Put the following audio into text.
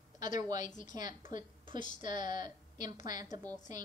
Otherwise, you can't push the implantable thing.